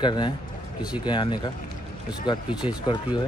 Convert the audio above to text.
कर रहे हैं किसी के आने का। उसके बाद पीछे स्कॉर्पियो है।